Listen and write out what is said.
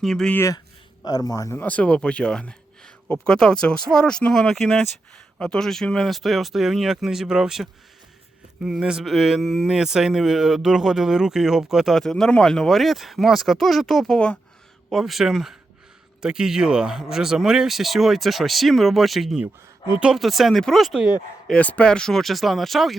Ніби є. Нормально, на село потягне. Обкатав цього сварочного на кінець, а то ж він в мене стояв, стояв, ніяк не зібрався. Не доходили руки його обкатати. Нормально варить, маска теж топова. В общем, такі діла. Вже заморився. Сьогодні це що, 7 робочих днів. Ну, тобто це не просто я з першого числа почав і